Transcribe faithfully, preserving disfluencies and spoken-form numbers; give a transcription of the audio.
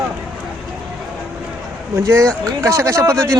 म्हणजे कशा कशा पद्धतीने?